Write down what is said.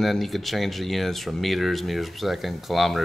And then you could change the units from meters, meters per second, kilometers.